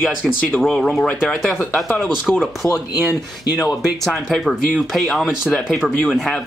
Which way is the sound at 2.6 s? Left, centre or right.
Left.